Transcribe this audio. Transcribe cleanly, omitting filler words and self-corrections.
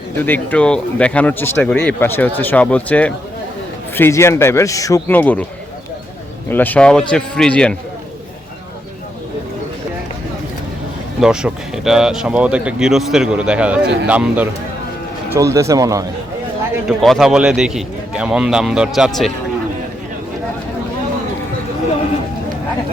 যদি একটু দেখানোর চেষ্টা করি, এই পাশে হচ্ছে সব হচ্ছে ফ্রিজিয়ান টাইপের শুকনো গরু, এগুলো সব হচ্ছে ফ্রিজিয়ান। দর্শক, এটা সম্ভবত একটা গৃহস্থের গরু দেখা যাচ্ছে, দাম দর চলতেছে মনে হয়। একটু কথা বলে দেখি কেমন দাম দর চাচ্ছে।